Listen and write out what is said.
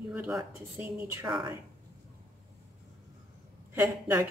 You would like to see me try. No.